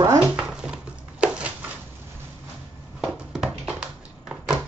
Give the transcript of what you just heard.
Right?